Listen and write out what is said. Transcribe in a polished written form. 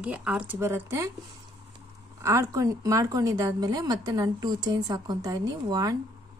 Arch ಬರುತ್ತೆ. ಮಾಡ್ಕೊಂಡಿದ್ದಾದ್ಮೇಲೆ ಮತ್ತೆ ನಾನು 2 ಚೈನ್ಸ್ ಹಾಕ್ಕೊತಾ ಇದ್ದೀನಿ. 1.